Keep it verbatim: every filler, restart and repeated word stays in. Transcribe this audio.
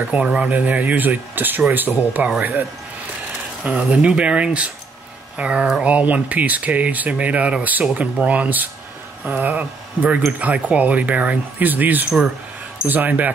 Going around in there usually destroys the whole powerhead. Uh, the new bearings are all one piece cage. They're made out of a silicon bronze. Uh, very good high quality bearing. These, these were designed back